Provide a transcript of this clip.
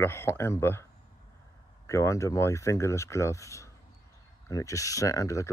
A hot ember go under my fingerless gloves, and it just sat under the